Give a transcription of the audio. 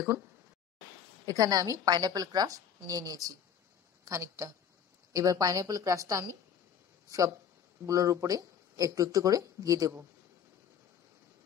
দেখুন, এখানে আমি পাইনাপেল ক্রাশ নিয়ে নিয়েছি খানিকটা। এবার পাইনাপেল ক্রাশটা আমি সবগুলোর উপরে একটু একটু করে দিয়ে দেব।